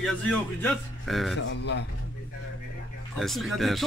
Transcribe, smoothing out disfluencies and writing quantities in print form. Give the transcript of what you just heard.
Yazıyı okuyacağız. Evet. İnşallah. Tespihler.